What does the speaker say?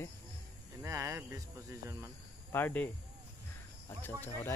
এনে আহে 20-25 জনমান। Per day? আচ্ছা, সদায়।